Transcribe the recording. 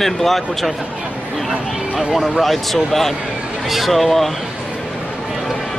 In Black, which I want to ride so bad. So.